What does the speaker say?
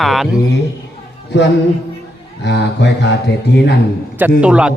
าร ส่วน คอยขาเศรษฐีนั่น จัตุรัส